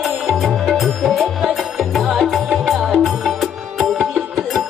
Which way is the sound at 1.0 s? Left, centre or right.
Centre.